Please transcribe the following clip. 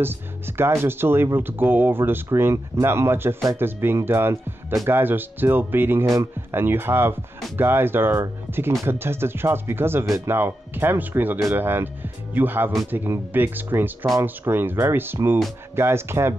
Guys are still able to go over the screen, not much effect is being done. The guys are still beating him, and you have guys that are taking contested shots because of it. Now, cam screens on the other hand, you have them taking big screens, strong screens, very smooth. Guys can't